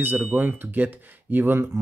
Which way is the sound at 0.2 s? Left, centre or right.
Right.